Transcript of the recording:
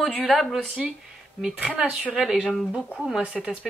Modulable aussi, mais très naturel, et j'aime beaucoup moi cet aspect.